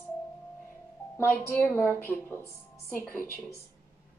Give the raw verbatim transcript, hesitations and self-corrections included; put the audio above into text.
My dear merpupils, sea creatures.